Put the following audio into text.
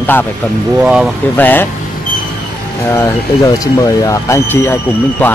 Ta phải cần mua cái vé. Bây giờ xin mời các anh chị hãy cùng Minh Toàn.